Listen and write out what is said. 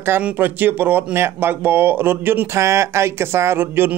កាន់ប្រជាពលរដ្ឋអ្នកបើកបររថយន្តថា ឯកសាររថយន្ត